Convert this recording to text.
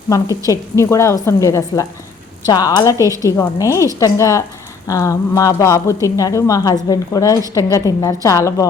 మనకి చట్నీ కూడా అవసరం లేదు అసలు. చాలా టేస్టీగా ఉన్నాయి. ఇష్టంగా మా బాబు తిన్నాడు, మా హస్బెండ్ కూడా ఇష్టంగా తిన్నారు. చాలా బాగుంది.